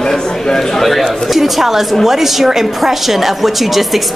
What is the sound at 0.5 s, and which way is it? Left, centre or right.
Speech, centre.